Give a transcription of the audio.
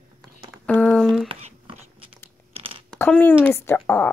Call me Mr. R.